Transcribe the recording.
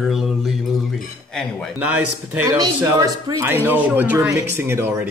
Anyway, nice potato salad. I know, but you're mixing it already.